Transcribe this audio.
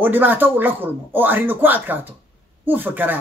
Oo dhibaato uu la kulmo oo arrini ku adkaato, wuu fakaraa.